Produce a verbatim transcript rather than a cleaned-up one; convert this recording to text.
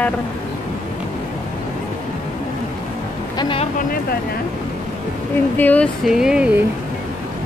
Enak apa nih tanya? N T U C.